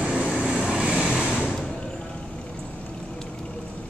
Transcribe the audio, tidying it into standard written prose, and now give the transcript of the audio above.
(no speech)